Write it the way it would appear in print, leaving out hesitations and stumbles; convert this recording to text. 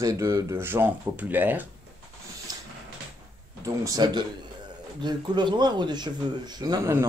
De gens populaires. Donc ça De couleur noire ou de cheveux? Non, non, non.